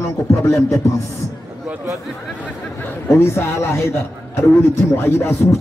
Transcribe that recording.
Noon ko problème dépense. O wi sa ala haydara, aɗa woni dimo, a yiiɗa.